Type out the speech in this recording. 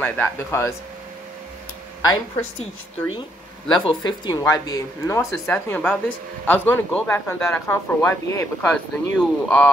Like that, because I'm Prestige 3, level 15 YBA. You know what's the sad thing about this? I was going to go back on that account for YBA because the new